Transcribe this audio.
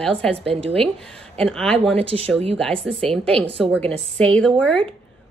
Else has been doing, and I wanted to show you guys the same thing. So we're gonna say the word.